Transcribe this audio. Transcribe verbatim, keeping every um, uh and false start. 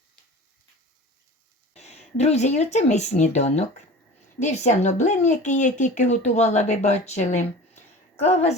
Друзі, і оце мій сніданок. Вівсяноблин, який я тільки готувала, ви бачили. Кава.